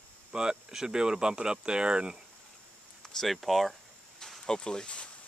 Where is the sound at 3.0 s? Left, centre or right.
Centre.